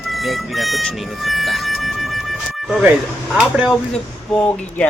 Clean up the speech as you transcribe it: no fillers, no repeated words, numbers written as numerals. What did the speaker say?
Bag બિના કુછ નહીં હો સકતા. તો ગાઈઝ, આપણે ઓફિસે પોગી ગયા.